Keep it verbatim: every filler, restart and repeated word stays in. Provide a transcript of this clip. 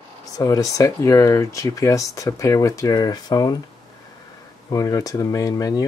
So to set your G P S to pair with your phone, you wanna go to the main menu.